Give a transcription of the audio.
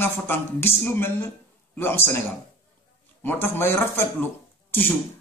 Naa fa tànk gis lu mel ne lu am Sénégal. Moo tax may rafetlu toujours.